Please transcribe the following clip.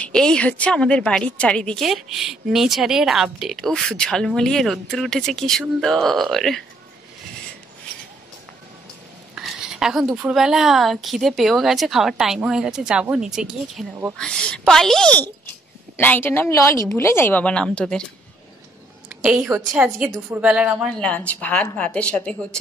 এই হচ্ছে আমাদের বাড়ির চারিদিকের নেচারের আপডেট। উফ, ঝলমলিয়ে রোদ্দুর উঠেছে, কি সুন্দর। এখন দুপুরবেলা খিদে পেয়েও গেছে, খাওয়ার টাইম হয়ে গেছে, যাবো নিচে গিয়ে খেয়ে নেবো। পলি না, এটার নাম ললি, ভুলে যাই বাবা নাম তোদের। এই হচ্ছে আজকে দুপুরবেলার আমার লাঞ্চ, ভাত, ভাতের সাথে হচ্ছে।